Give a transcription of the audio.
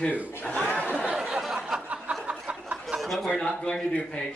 2. But we're not going to do page